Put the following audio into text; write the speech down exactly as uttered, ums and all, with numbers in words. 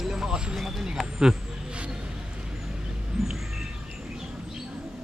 म असुलले मात्रै निकाल्छु।